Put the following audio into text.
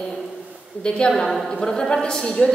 ¿De qué hablamos? Y por otra parte, si yo he